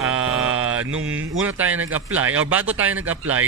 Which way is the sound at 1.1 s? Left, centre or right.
Centre.